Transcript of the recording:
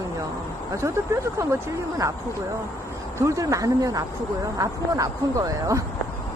저도 뾰족한 거 찔리면 아프고요. 돌들 많으면 아프고요. 아픈 건 아픈 거예요.